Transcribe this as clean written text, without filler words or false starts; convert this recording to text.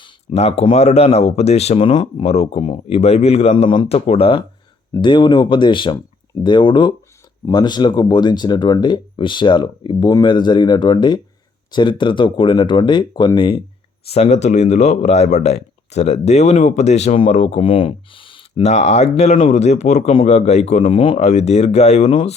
నా కుమారుడా, నా ఉపదేశమును మరొకము. ఈ బైబిల్ గ్రంథం అంతా కూడా దేవుని ఉపదేశం, దేవుడు మనుషులకు బోధించినటువంటి విషయాలు, ఈ భూమి మీద జరిగినటువంటి చరిత్రతో కూడినటువంటి కొన్ని సంగతులు ఇందులో వ్రాయబడ్డాయి. సరే, దేవుని ఉపదేశము మరొకము, నా ఆజ్ఞలను హృదయపూర్వకముగా గైకొనుము, అవి దీర్ఘాయువును.